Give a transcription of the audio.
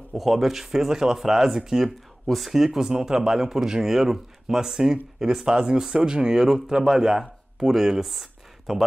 O Robert fez aquela frase que os ricos não trabalham por dinheiro, mas sim eles fazem o seu dinheiro trabalhar por eles. Então,